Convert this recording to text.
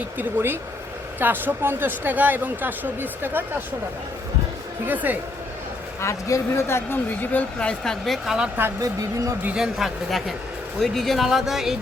বিক্রি করি 450 টাকা এবং 420 টাকা, 400 টাকা, ঠিক আছে? আজকের ভিডিওতে একদম রিজনেবল প্রাইস থাকবে, কালার থাকবে, বিভিন্ন ডিজাইন থাকবে। দেখেন ওই ডিজাইন আলাদা, এই।